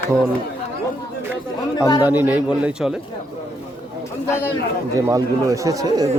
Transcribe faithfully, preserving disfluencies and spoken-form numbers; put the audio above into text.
এখন আমদানি নেই বললেই চলে। যে মালগুলো এসেছে এগুলো।